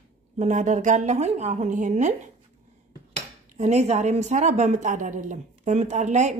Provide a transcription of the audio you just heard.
ምን አደርጋለሁኝ አሁን ይሄንን እኔ ዛሬ የምሰራ በምጣድ አይደለም። በምጣድ ላይ።